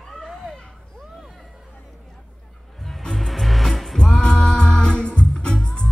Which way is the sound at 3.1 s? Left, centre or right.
Centre.